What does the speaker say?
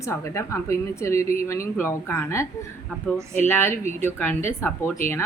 സ്വാഗതം. അപ്പോൾ ഇന്ന് ചെറിയൊരു ഈവനിങ് വ്ളോഗാണ്. അപ്പോൾ എല്ലാവരും വീഡിയോ കണ്ട് സപ്പോർട്ട് ചെയ്യണം.